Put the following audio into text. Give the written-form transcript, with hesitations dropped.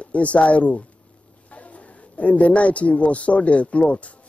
Inside room. In the night, he was saw the cloth.